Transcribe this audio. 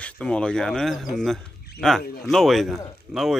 Mol olgani uni, ha, Navoiydan. Navoiy.